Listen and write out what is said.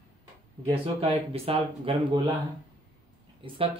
गैसों का एक विशाल गर्म गोला है। इसका।